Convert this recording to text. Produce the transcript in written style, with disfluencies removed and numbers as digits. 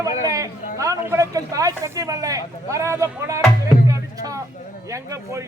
நான் உங்களுக்கு தாய் தந்தை அல்ல. வராத போனார அடிச்சான். எங்க போய்?